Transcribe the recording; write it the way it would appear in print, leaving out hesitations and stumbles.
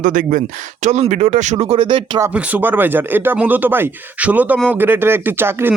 দেখবেন। চলুন ভিডিওটা শুরু করে দেই। ট্রাফিক সুপারভাইজার, এটা মূলত ভাই 16তম গ্রেডের একটি চাকরি।